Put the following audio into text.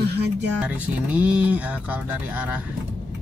Dari sini kalau dari arah